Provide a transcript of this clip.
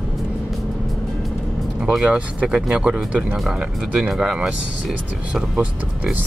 Blogiausia tai, kad niekur viduj negalima atsisėsti, visur bus tik tais.